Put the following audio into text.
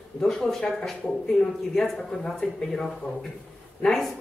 Došlo však až po uplynutí viac ako 25 rokov. Najskôr